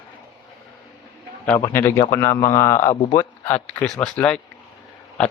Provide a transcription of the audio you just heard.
Tapos nilagyan ko ng mga abubot at Christmas light. At